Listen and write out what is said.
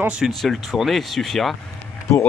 Une seule fournée suffira pour